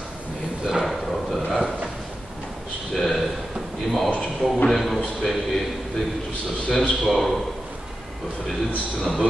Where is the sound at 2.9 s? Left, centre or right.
Centre.